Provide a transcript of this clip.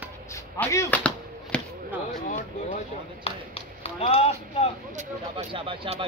आ गई। शाबाश शाबाश शाबाश।